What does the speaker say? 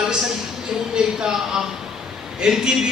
57 kum i hong nei ta a. NTB.